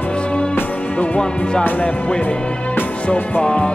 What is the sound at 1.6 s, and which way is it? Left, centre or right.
Speech, left.